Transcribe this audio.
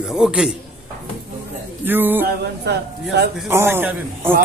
Okay. You. Yes, this is my cabin. Okay.